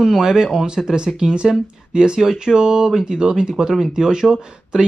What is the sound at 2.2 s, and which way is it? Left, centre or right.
Speech, centre.